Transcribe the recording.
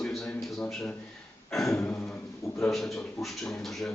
Wzajemnie, to znaczy upraszać odpuszczenie grzechu.